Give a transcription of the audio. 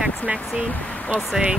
Tex-Mexy. We'll see.